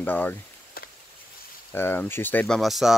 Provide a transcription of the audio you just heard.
Dog. She stayed by my side.